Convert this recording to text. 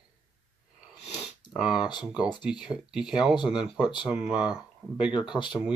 Some Gulf decals, and then put some bigger custom